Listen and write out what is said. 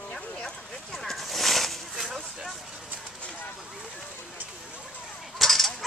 Yummy, that's a good dinner. Good hostess.